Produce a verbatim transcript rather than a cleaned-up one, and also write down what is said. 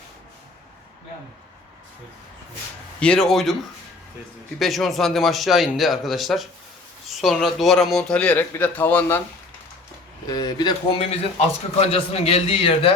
Yeri oyduk. Bir beş on santim aşağı indi arkadaşlar. Sonra duvara montalayarak bir de tavandan, bir de kombimizin askı kancasının geldiği yerde.